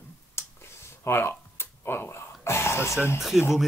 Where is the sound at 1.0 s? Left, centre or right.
Left.